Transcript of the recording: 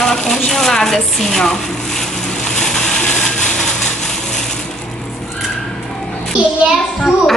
Ela congelada assim, ó. Ele é azul.